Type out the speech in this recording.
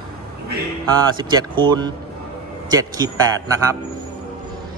17 คูณ 7-8 นะครับ